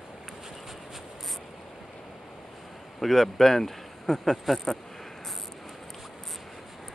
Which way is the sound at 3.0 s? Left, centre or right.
Centre.